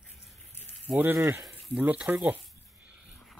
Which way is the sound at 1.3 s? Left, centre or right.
Centre.